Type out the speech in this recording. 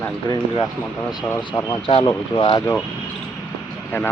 Green ગ્રાસમાં તમે સવાર સવારમાં ચાલો, જો આ જો એના.